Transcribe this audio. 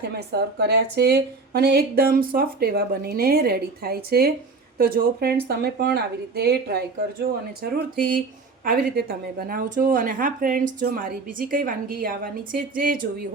મેં સર્વ કર્યા છે અને એકદમ સોફ્ટ એવા બનીને રેડી થાય છે. તો જો ફ્રેન્ડ્સ, તમે પણ આવી રીતે ટ્રાય કરજો અને જરૂરથી આવી રીતે તમે બનાવજો. અને હા ફ્રેન્ડ્સ, જો મારી બીજી કઈ વાનગી આવવાની છે જે જોવી.